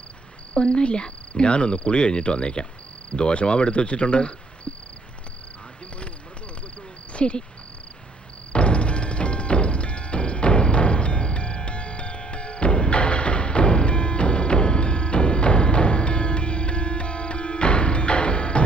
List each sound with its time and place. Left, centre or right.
0.5 s cricket: left
7.1 s speech: left
8.5 s music: left